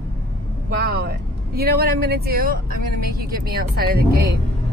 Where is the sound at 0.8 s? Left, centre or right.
Right.